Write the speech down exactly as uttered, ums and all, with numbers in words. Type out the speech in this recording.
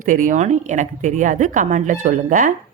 தெரியும்னு எனக்கு தெரியாது, கமெண்டில் சொல்லுங்கள்.